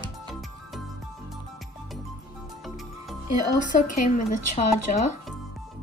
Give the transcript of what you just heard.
It also came with a charger.